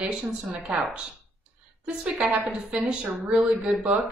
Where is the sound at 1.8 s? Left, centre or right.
Centre.